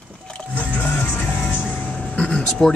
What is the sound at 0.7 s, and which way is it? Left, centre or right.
Music, left.